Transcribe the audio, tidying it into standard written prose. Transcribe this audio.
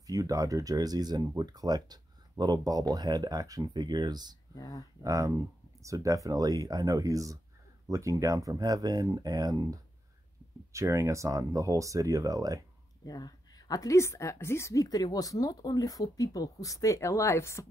Few Dodger jerseys and would collect little bobblehead action figures. Yeah. So definitely, I know he's looking down from heaven and cheering us on, the whole city of LA. Yeah. At least this victory was not only for people who stay alive.